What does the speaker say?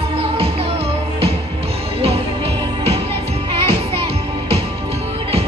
Don't know. I wanna make a list and send it to the